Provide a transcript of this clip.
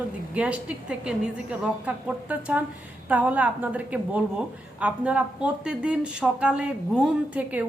যদি গ্যাস্ট্রিক থেকে নিজেকে রক্ষা করতে চান তাহলে আপনাদেরকে বলবো, আপনারা প্রতিদিন সকালে ঘুম থেকে